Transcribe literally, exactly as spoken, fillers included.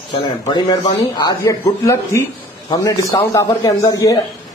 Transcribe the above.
चलें, बड़ी मेहरबानी। आज ये गुड लक थी, हमने डिस्काउंट ऑफर के अंदर ये।